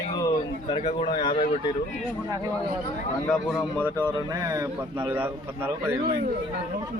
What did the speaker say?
కరకగూడెం 50 కొట్టిరు. రంగాపురం మొదటి ఓవర్నే 14 దాకా, 14 15 అయింది.